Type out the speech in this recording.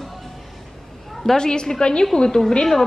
Даже если каникулы, то время.